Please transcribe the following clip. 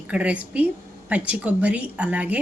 ఇక్కడ రెసిపీ పచ్చి కొబ్బరి అలాగే.